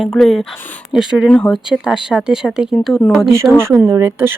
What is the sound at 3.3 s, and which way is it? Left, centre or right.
Speech, right.